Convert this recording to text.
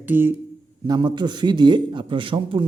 একটি নামমাত্র ফি দিয়ে আপনারা সম্পূর্ণ।